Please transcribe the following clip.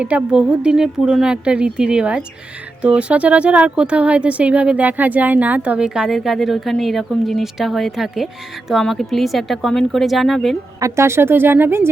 এটা বহুত দিনের পুরনো একটা রীতি রেওয়াজ। তো সচরাচর আর কোথাও হয়তো সেইভাবে দেখা যায় না, তবে কাদের কাদের ওইখানে এরকম জিনিসটা হয়ে থাকে তো আমাকে প্লিজ একটা কমেন্ট করে জানাবেন। আর তার সাথেও জানাবেন যে।